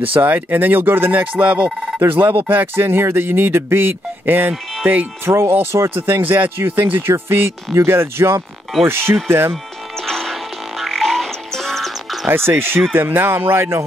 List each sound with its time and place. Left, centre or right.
0.1 s speech: right
2.0 s speech: right
10.0 s music: centre
10.8 s frog: centre
12.3 s speech: right